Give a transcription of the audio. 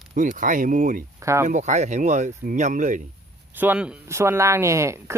นี่ขายให้หมู่นี่ ครับ แม่นบ่ขายให้งัวยำเลยนี่ ส่วนล่างนี่ค